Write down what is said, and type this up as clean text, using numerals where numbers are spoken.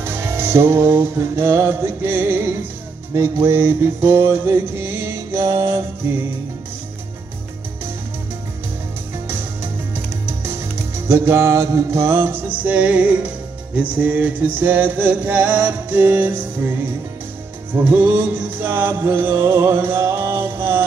So open up the gates, make way before the King of Kings. The God who comes to save is here to set the captives free. For who can stop the Lord Almighty?